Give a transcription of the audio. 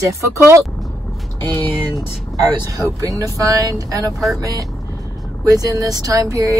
Difficult. And I was hoping to find an apartment within this time period.